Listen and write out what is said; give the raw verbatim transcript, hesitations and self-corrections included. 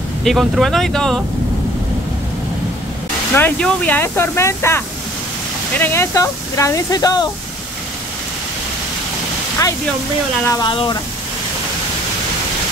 Y con truenos y todo. No es lluvia, es tormenta. Miren esto, granizo y todo. Ay, Dios mío, la lavadora.